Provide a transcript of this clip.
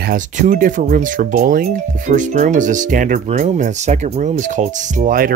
It has two different rooms for bowling. The first room is a standard room, and the second room is called Slider.